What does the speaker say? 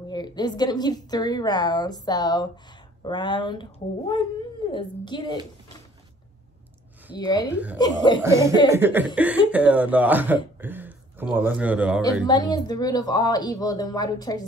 There's gonna be 3 rounds. So round 1, let's get it. You ready? Hell no. Come on, let's go though. If money is the root of all evil, then why do churches